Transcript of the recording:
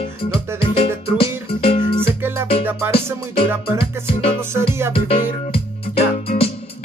No te dejes destruir. Sé que la vida parece muy dura, pero es que si no, no sería vivir. Ya.